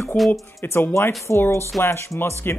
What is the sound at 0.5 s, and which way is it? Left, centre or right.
Speech, left.